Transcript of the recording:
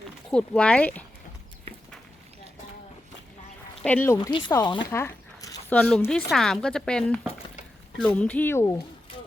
ขุดไว้ เป็นหลุมที่สองนะคะ ส่วนหลุมที่สามก็จะเป็นหลุมที่อยู่